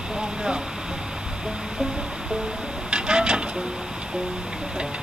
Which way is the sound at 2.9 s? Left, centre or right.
Right.